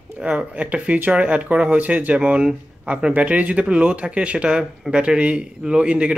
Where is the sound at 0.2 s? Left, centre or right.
Right.